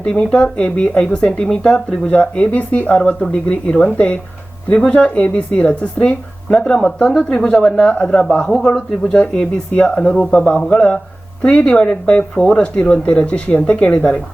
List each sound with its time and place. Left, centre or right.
0.0 s speech: centre
3.0 s speech: centre